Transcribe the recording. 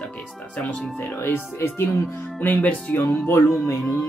Que esta, seamos sinceros. Tiene una inversión, un volumen, un